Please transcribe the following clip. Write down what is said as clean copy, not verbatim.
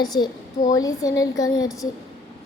പോലീസിനെ വിളിക്കാന്ന് വിചാരിച്ച്.